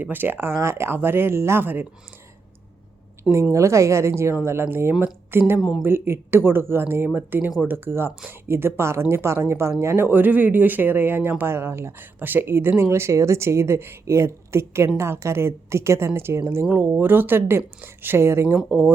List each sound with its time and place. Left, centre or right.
0.0 s speech: right
3.5 s a woman's voice: right
16.6 s speech: right